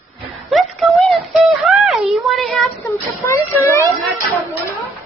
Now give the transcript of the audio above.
Let's go in and say hi. You want to have some fun time?